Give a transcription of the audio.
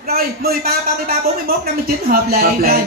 Rồi 13 33 41 59 hợp lệ. Hợp lệ.